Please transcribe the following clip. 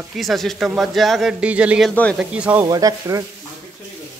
किसा सिस्टम बच जाए, अगर डीजल गेल दो तो किसा होगा ट्रैक्टर।